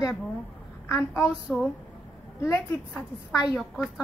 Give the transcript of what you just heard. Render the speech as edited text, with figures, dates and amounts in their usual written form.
And also let it satisfy your customer.